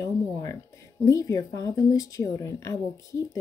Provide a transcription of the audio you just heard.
No more. Leave your fatherless children. I will keep